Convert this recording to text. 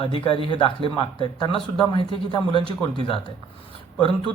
अधिकारी हे दाखले मागतायत त्यांनासुद्धा माहिती आहे की त्या मुलांची कोणती जात आहे, परंतु.